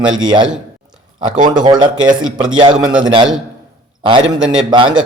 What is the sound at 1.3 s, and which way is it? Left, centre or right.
Speech, right.